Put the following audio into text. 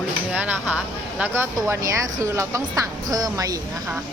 หรือเนื้อนะคะ แล้วก็ตัวเนี้ยคือเราต้องสั่งเพิ่มมาอีกนะคะ